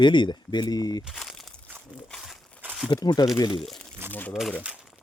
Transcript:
ಬೇಲಿ ಇದೆ, ಬೇಲಿ ಗಟ್ಟಿಮುಟ್ಟಾದ ಬೇಲಿ ಇದೆ. ನೋಡೋದಾದರೆ.